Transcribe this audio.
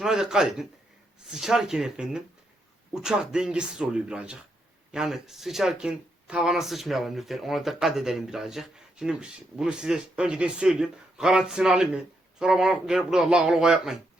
Şuna dikkat edin. Sıçarken efendim uçak dengesiz oluyor birazcık. Yani sıçarken tavana sıçmayalım lütfen. Ona dikkat edelim birazcık. Şimdi bunu size önceden söyleyeyim. Garantisini alayım ben. Sonra bana gelip burada lağ yapmayın.